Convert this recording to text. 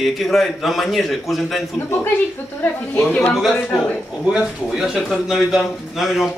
Які грають на манежі кожен день футбол. Ну покажіть фотографії, які вам Обов'язково, передали. обов'язково. Я ще навіть дам, навіть вам.